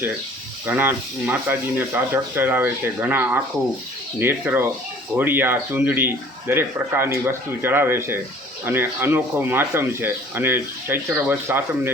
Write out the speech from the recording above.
છે. ઘણા માતાજીને સાધક ચડાવે છે, ઘણા આંખું, નેત્ર, ઘોડિયા, ચૂંદડી દરેક પ્રકારની વસ્તુ ચડાવે છે અને અનોખો મહાત્મ છે. અને ચૈત્ર વદ સાતમને.